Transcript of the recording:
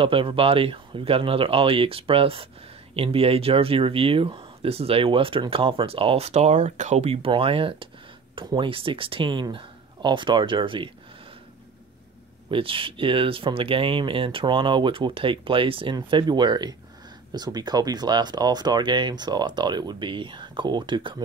Up, everybody? We've got another AliExpress NBA jersey review. This is a Western Conference All-Star Kobe Bryant 2016 All-Star jersey, which is from the game in Toronto, which will take place in February. This will be Kobe's last All-Star game, so I thought it would be cool to